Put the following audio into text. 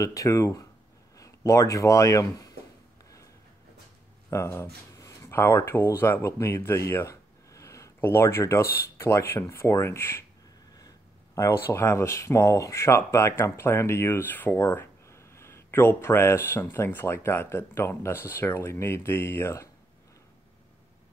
The two large volume power tools that will need the larger dust collection 4-inch. I also have a small shop vac I'm planning to use for drill press and things like that that don't necessarily need the